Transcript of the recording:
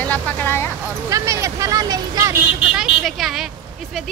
थैला पकड़ाया और वो जब मैं ये थैला ले ही जा रही हूँ तो पता है इसमें क्या है, इसमें।